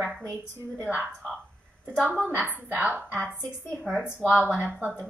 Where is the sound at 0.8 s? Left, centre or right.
Right.